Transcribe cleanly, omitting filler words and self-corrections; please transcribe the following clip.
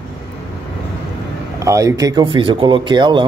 Aí o que que eu fiz? Eu coloquei a lâmpada.